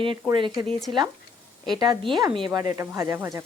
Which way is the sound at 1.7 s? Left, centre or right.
Centre.